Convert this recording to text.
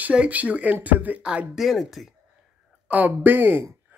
Shapes you into the identity of being.